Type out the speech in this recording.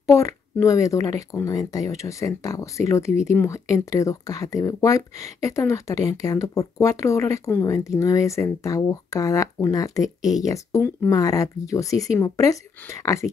Por $9.98. Si lo dividimos entre dos cajas de wipe, estas nos estarían quedando por $4.99 cada una de ellas. Un maravillosísimo precio. Así.